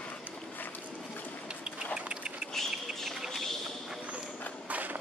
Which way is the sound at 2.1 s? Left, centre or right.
Right.